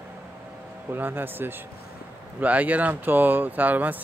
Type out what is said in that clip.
بلند هستش و اگرم تا تقریبا.